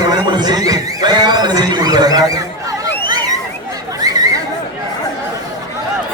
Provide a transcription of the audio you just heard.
ஒரு சைக்கிள், வேகமான சைக்கிள் கொடுப்பாரு.